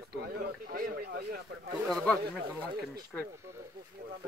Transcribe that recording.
Këtu edhe vazhdimisht domethënë kemi shkrep.